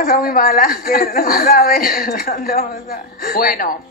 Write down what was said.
Cosa muy mala que no se sabe cuándo vamos a. Bueno.